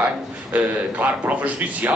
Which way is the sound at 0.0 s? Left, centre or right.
Centre.